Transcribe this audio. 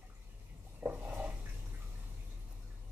(no speech)